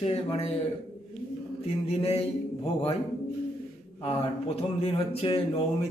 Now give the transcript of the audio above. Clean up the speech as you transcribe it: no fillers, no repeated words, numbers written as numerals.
মানে 3 দিনেই ভোগ হয়। আর প্রথম দিন হচ্ছে নবমী।